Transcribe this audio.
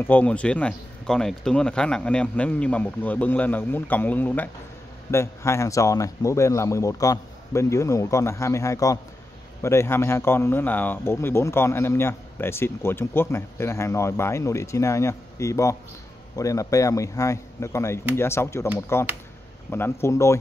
Vô nguồn xuyến này, con này tương đối là khá nặng anh em, nếu như mà một người bưng lên là cũng muốn còng lưng luôn đấy. Đây hai hàng sò này, mỗi bên là 11 con, bên dưới 11 con là 22 con. Và đây 22 con nữa là 44 con anh em nha. Để xịn của Trung Quốc này, đây là hàng nòi bái nội địa China nha, Ibo. Và đây là PA12, đây con này cũng giá 6 triệu đồng một con. Mình đánh full đôi.